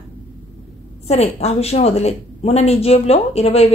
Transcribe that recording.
సరే, ఆ విషయం వదిలే. మొన్న నీ జేబులో 20,000.